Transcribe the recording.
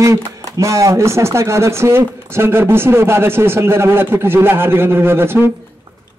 म यस संस्थाका अध्यक्ष शङ्कर विशी र उपाध्यक्ष सम्झना बुढाथोकीज्यूलाई हार्दिक अनुरोध गर्दछु।